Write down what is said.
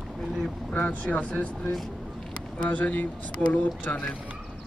Milí bratři a sestry, vážení spoluobčané.